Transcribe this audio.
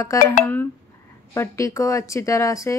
कर हम पट्टी को अच्छी तरह से।